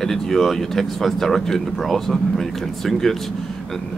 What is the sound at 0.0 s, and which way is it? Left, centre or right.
Speech, centre.